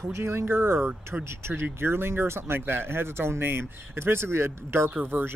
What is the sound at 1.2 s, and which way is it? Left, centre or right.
Speech, right.